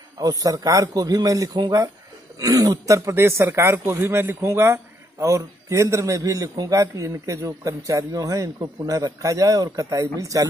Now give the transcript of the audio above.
और सरकार को भी मैं लिखूंगा, उत्तर प्रदेश सरकार को भी मैं लिखूंगा और केंद्र में भी लिखूंगा कि इनके जो कर्मचारियों हैं इनको पुनः रखा जाए और कताई मिल चालू।